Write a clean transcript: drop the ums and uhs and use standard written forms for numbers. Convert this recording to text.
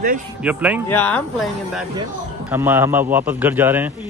You are playing? Yeah, I'm playing in that game. हम अब वापस घर जा रहे हैं।